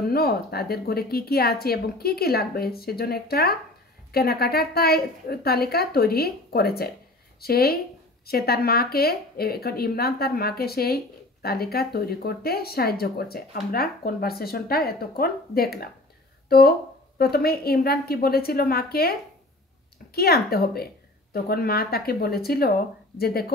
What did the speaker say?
জন্য তাদের ঘরে কি কি আছে এবং কি কি লাগবে সেজন্য একটা কেনাকাটার তালিকা তৈরি করেছে। সে তার মাকে, এখন ইমরান তার মাকে সেই তালিকা তৈরি করতে সাহায্য করছে। আমরা কনভারসেশনটা এতক্ষণ দেখলাম। তো প্রথমে ইমরান কি বলেছিল মাকে, কি আনতে হবে? তখন মা তাকে বলেছিল যে দেখো।